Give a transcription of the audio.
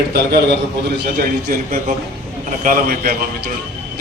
తలకాయలు గారు పొద్దున ఆయన ఇచ్చి వెళ్ళిపోయి పాపం, ఆయన కాలం అయిపోయారు మా మిత్రుడు.